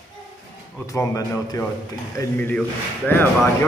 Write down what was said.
Ott van benne, ott, ja, 1 millió. De elvágja.